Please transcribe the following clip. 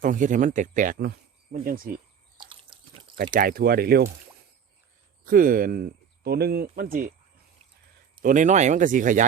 ต้องเฮ็ดให้มันแตกๆเนาะมันจังสิ กระจายทั่วได้เร็ว คือตัวหนึงมันสิ ตัวน้อยๆมันก็สิขยาย